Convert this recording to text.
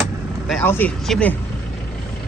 แต่เอาสิ คลิปนี่